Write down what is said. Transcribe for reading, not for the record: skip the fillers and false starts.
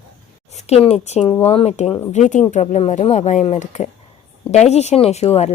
Skin itching, vomiting, breathing problem வரும் அபாயம் இருக்குது. டைஜஷன் இஷ்யூ வரலாம்.